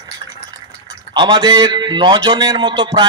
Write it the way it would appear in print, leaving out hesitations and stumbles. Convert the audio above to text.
আমাদের 9 জনের মতো প্রায়।